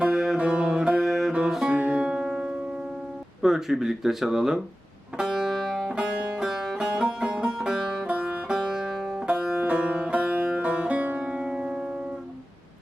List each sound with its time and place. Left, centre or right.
0.0 s music: centre
0.3 s music: right
1.7 s music: right
3.4 s speech: centre
5.1 s music: centre
5.9 s music: centre
9.2 s music: right